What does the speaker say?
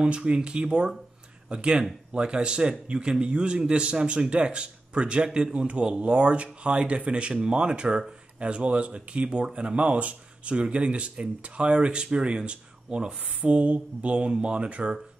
On-screen keyboard. Again, like I said, you can be using this Samsung DeX projected onto a large high-definition monitor as well as a keyboard and a mouse, so you're getting this entire experience on a full-blown monitor.